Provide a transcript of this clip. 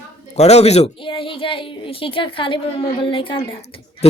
কয়টা অভিযোগ? ইয়া Higa Higa খালি মোবাইল লাই কান্দে।